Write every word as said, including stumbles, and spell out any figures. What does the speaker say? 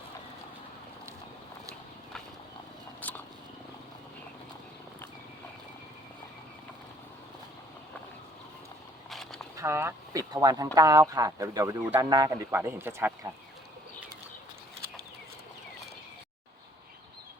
พระปิดทวารทั้งเก้าค่ะ เดี๋ยวเดี๋ยวไปดูด้านหน้ากันดีกว่าได้เห็นชัดๆค่ะ